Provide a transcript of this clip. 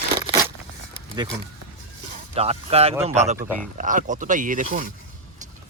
দেখুন টাটকা একদম বাঁধাকপি, আর কতটা ইয়ে দেখুন।